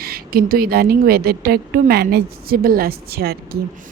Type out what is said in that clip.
কিন্তু ইদানিং ওয়েদারটা একটু ম্যানেজেবল আসছে আর কি।